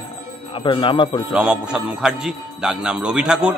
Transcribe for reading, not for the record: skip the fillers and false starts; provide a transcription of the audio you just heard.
আপনার নাম আর পরিচয়? রমাপ্রসাদ মুখার্জি, ডাকনাম রবি ঠাকুর।